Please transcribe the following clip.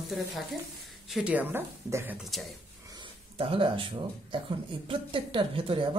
ভেতরে থাকে সেটি আমরা দেখাতে চাই। তাহলে আসো, এখন এই প্রত্যেকটার ভেতরে আবার।